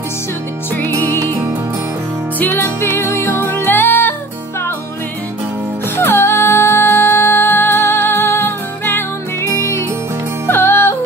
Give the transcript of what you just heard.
The sugar tree, till I feel your love falling all around me. Oh.